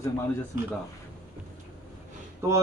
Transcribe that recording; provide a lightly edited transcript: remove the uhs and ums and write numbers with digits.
고생 많으셨습니다. 또한.